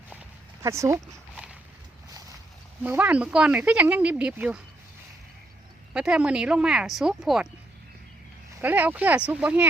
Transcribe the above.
ผัดสุก มื้อวานมื้อก่อนนี่คือยังดิบๆ อยู่ บัดเทื่อมื้อนี้ลงมาสุกโพด ก็เลยเอาเครือสุกบ่แฮ